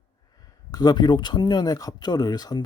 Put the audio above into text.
그가 비록 천년의 갑절을 산다.